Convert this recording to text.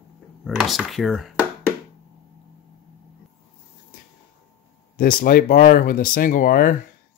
Very secure. This light bar with a single wire.